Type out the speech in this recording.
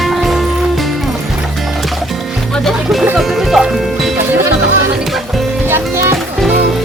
Yan, yan.